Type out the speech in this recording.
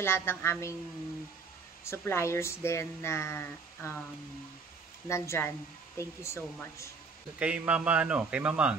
Lahat ng aming suppliers din na nandyan. Thank you so much. Kay Mama, ano, kay Mamang.